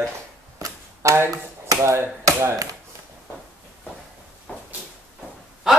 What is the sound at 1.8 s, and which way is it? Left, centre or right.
Speech, right.